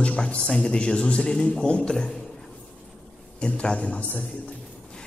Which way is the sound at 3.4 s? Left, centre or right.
Left.